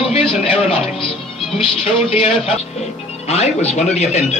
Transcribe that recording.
Movies and aeronautics, who strode the earth up. I was one of the offenders.